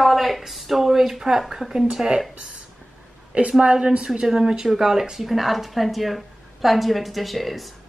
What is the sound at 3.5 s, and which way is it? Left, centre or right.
A woman's voice, right.